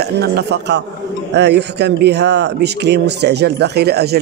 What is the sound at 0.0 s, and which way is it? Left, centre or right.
Speech, right.